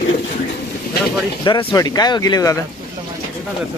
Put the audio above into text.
दरसवाडी. काय हो गेले हो दादा?